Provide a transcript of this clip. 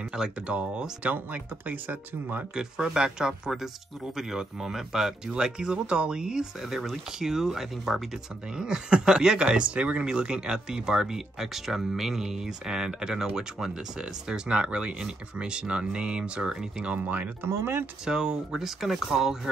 I like the dolls. Don't like the playset too much. Good for a backdrop for this little video at the moment, but do like these little dollies. They're really cute. I think Barbie did something. But yeah, guys, today we're gonna be looking at the Barbie Extra Minis, and I don't know which one this is. There's not really any information on names or anything online at the moment. So we're just gonna call her